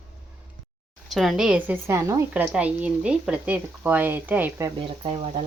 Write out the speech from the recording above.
చూడండి వేసేసాను. ఇక్కడైతే అయ్యింది. ఇప్పుడైతే ఇది కాయ అయితే అయిపోయి బీరకాయ వడలు.